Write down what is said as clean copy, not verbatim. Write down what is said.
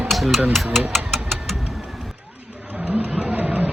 சில்ட்ரன்ஸுக்கு.